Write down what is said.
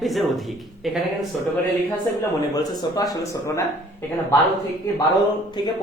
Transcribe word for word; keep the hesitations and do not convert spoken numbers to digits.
পেজের অধিক। এখানে কিন্তু ছোট করে লেখা আছে বলে মনে বলছে ছোট, আসলে ছোট না। এখানে বারো থেকে বারো থেকে।